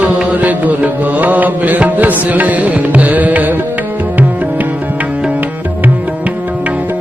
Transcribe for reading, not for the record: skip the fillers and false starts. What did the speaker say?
Guru Gobind Singh.